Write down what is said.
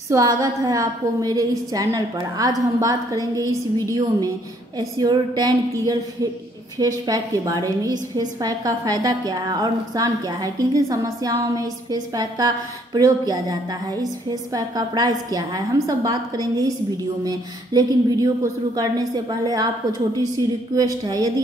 स्वागत है आपको मेरे इस चैनल पर। आज हम बात करेंगे इस वीडियो में assure tan clear face pack के बारे में। इस फेस पैक का फ़ायदा क्या है और नुकसान क्या है, किन किन समस्याओं में इस फेस पैक का प्रयोग किया जाता है, इस फेस पैक का प्राइस क्या है, हम सब बात करेंगे इस वीडियो में। लेकिन वीडियो को शुरू करने से पहले आपको छोटी सी रिक्वेस्ट है, यदि